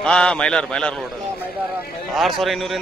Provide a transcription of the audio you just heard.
ಹಾಂ, Mylar road 6200.